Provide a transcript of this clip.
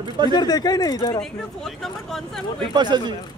इधर देखा ही नहीं, इधर। देख रहे हो फोर्थ नंबर कौन सा है? बिपाशा जी।